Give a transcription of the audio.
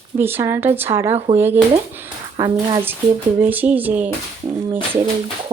বিছানাটা ঝাড়া হয়ে গেলে আমি আজকে ভেবেছি যে মেসের ওই।